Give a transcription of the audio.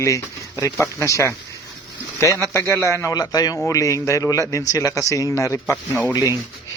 Repack na siya. Kaya natagalan na wala tayong uling dahil wala din sila kasing na-repack na uling.